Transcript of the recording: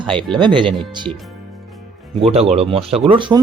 High ফ্লেমে ভেজে নিচ্ছি। গোটা গরম মশলাগুলোর সুন্দর।